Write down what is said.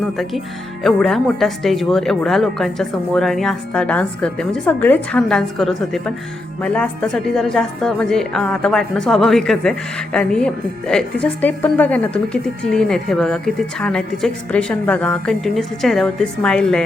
नव्हता की एवढ्या मोठ्या स्टेजवर एवढ्या लोकांच्या समोर आणि आस्था डान्स करते. म्हणजे सगळे छान डान्स करत होते, पण मला आस्थासाठी जरा जास्त म्हणजे आता वाटणं स्वाभाविकच आहे. आणि तिच्या स्टेप पण बघा ना तुम्ही, किती क्लीन आहेत. हे बघा किती छान आहेत. तिचे एक्सप्रेशन बघा, कंटिन्युअसली चेहऱ्यावरती स्माईल आहे.